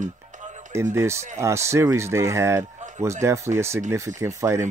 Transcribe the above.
In this series they had was definitely a significant fight in